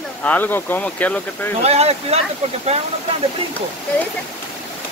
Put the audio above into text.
Algo, ¿cómo? ¿Qué es lo que te dice? No vayas a descuidarte porque pegan unos grandes brincos. ¿Qué dice?